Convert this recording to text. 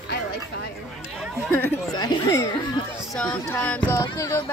I like fire. Sometimes I'll think about.